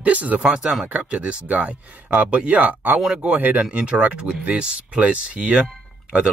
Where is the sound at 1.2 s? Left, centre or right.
Right.